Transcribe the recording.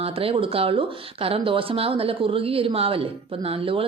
മാത്രമേ കൊടുക്കാവുള്ളൂ. കാരണം ദോശമാവ് നല്ല കുറുകിയൊരു മാവല്ലേ, അപ്പം നല്ലപോലെ.